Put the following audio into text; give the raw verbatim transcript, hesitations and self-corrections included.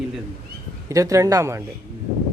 இருபத்தி ரெண்டாம் ஆண்டு.